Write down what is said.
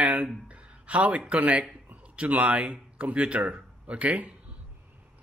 And how it connect to my computer, okay?